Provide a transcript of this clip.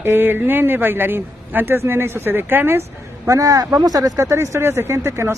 El nene bailarín, antes Nene y sus edecanes. Vamos a rescatar historias de gente que nos